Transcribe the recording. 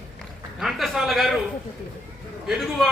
ఘంటసాల గారు తెలుగు.